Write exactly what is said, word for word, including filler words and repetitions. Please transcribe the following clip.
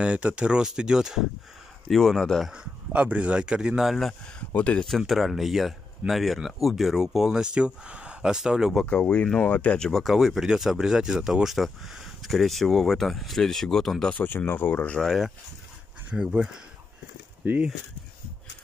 Этот рост идет. Его надо обрезать кардинально. Вот эти центральные я, наверное, уберу полностью. Оставлю боковые, но опять же боковые придется обрезать из-за того, что, скорее всего, в этом следующий год он даст очень много урожая. Как бы. И